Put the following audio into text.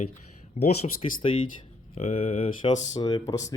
Бошевський стоїть. Зараз прослідуємо.